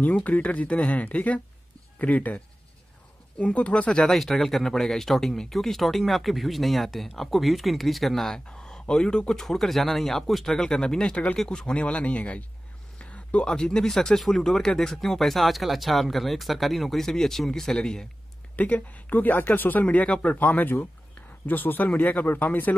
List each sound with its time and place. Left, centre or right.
0.0 s speech: left
4.0 s speech: centre
8.5 s speech: centre
9.4 s speech: centre
11.7 s speech: left
13.0 s a sound: left
13.5 s speech: centre
18.6 s speech: left